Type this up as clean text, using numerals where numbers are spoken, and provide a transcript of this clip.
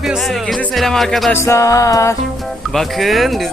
Herkese selam arkadaşlar. Bakın biz